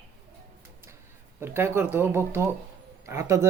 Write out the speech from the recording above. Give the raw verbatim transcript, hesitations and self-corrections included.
पण काय करतो बघतो आता जर.